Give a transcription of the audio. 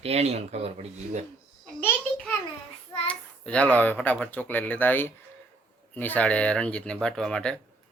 ટેણીઓને ખબર પડી ગઈ બસ. તો ચાલો હવે ફટાફટ ચોકલેટ લેતા આવી નિશાળે રણજીતને બાટવા માટે.